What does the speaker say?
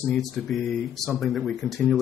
Needs to be something that we continually